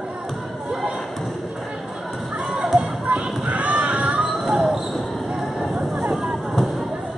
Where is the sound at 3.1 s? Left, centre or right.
Right.